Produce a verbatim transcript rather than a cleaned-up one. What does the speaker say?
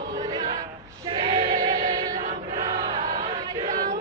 Ще нам, браття.